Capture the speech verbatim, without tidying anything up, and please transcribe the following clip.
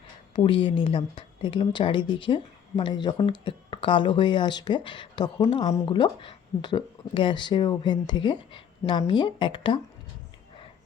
পুড়িয়ে নিলাম। দেখলাম চারিদিকে মানে যখন একটু কালো হয়ে আসবে তখন আমগুলো গ্যাসের ওভেন থেকে নামিয়ে একটা।